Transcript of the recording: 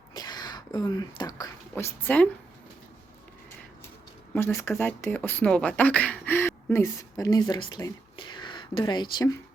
Так, ось це, можна сказати, основа, так? Низ рослини. До речі,